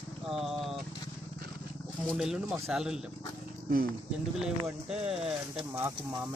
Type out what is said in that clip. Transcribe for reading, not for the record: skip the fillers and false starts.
ఒక 3 నెలల నుండి మాకు శాలరీలు లేవు. ఎందుకు లేవు అంటే మాకు మా